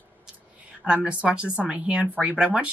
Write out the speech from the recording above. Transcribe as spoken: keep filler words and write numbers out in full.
And I'm gonna swatch this on my hand for you, but I want you